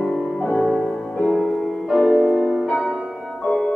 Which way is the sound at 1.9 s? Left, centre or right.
Centre.